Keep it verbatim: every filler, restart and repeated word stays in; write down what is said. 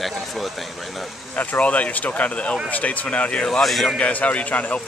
Back in the flow of things right now. After all that, you're still kind of the elder statesman out here. A lot of young guys. How are you trying to help